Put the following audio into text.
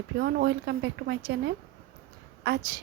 Everyone, welcome back to my channel. আজ